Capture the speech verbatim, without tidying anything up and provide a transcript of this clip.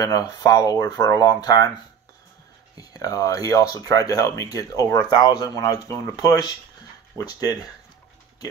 Been a follower for a long time. Uh, he also tried to help me get over a thousand when I was going to push, which did get